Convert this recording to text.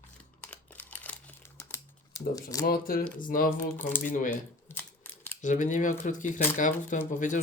Dobrze, motyl znowu kombinuje. Żeby nie miał krótkich rękawów, to bym powiedział,